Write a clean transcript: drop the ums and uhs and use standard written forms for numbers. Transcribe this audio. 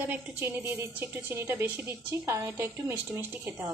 আমি একটু চিনি দিয়ে দিচ্ছি, একটু চিনিটা বেশি দিচ্ছি কারণ এটা একটু মিষ্টি মিষ্টি খেতে হবে।